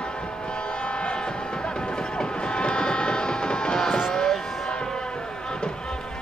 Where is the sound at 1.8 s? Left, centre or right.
Left.